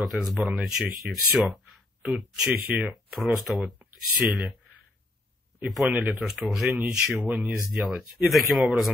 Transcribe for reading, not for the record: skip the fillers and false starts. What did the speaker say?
Сборной Чехии. Все. Тут чехи просто вот сели и поняли то, что уже ничего не сделать. И таким образом